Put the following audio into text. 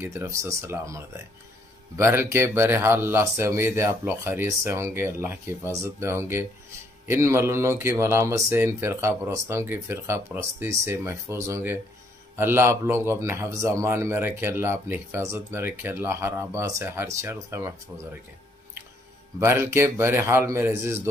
की तरफ से सलाम अर्ज़ है। बहरहाल के बहरहाल अल्लाह से उम्मीद है आप लोग खैरियत से होंगे, अल्लाह की हिफाजत में होंगे। इन मलूनों की मलामत से, इन फ़िरका परस्तों की फ़िरका परस्ती से महफूज होंगे। अल्लाह आप लोगों को अपने हफ्ज़ अमान में रखे, अल्लाह अपनी हिफाजत में रखे, अल्लाह हर आबा से हर शर से महफूज रखे। बहरहाल के बहरहाल मेरे अज़ीज़।